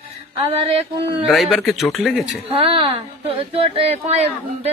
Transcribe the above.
আবার এখন ড্রাইভারকে চোট লেগেছে? হ্যাঁ, চোট পায়ে।